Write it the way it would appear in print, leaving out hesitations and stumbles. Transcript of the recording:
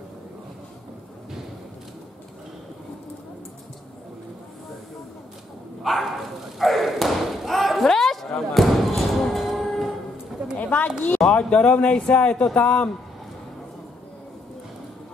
Drž! Nevadí. Pojď, dorovnej se a je to tam.